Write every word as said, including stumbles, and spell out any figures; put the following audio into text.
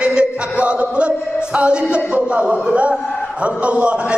Takvalık kılıp, salihlik kılgan vaktida ham Allah.